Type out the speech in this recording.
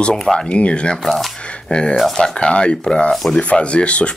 Usam varinhas, né, para atacar e para poder fazer suas